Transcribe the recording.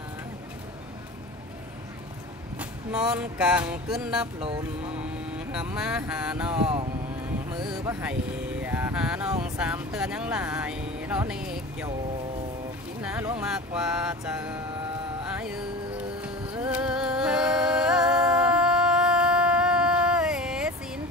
ꞌNón cang ꞌcứn đắp lôn, ngắm ꞌmá hả ꞌnọng, ꞌmự báu hảy hả ꞌnọng sam ꞌtưa ꞌnhắng lai, lo ꞌnị kiẻo kin ꞌná ꞌluống ꞌmá ꞌquá chaư ái ơi. Ơi, sín